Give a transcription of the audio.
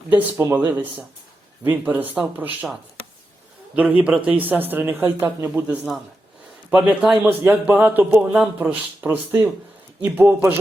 Десь помилилися, він перестав прощати. Дорогі брати і сестри, нехай так не буде з нами. Пам'ятаймо, як багато Бог нам простив, і Бог бажає.